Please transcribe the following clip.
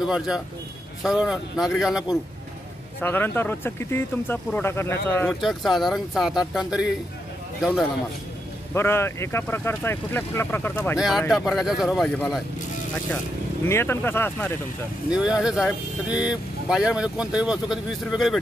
नंदुरबारच्या सर्व नागरिकांना पुरू. साधारणतः रोजचं किती तुमचा पुरवठा करण्याचा? रोजच्या साधारण 7-8 टन तरी जाऊन राहिला माल. बरं, एका प्रकारचा आहे, कुठल्या कुठल्या प्रकारचा भाजीपाला नाही, 8-10 प्रकारचा सर्व भाजीपाला आहे. अच्छा, नियतन कसं असणार आहे तुमचं? नियोजन असे साहेब, कधी बाजारमध्ये कोणत्याही वस्तू कधी 20 रुपये.